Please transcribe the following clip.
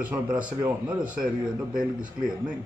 Som brasilianare så är det ju ändå belgisk ledning.